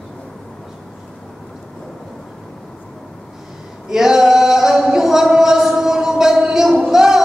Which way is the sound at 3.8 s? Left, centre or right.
Centre.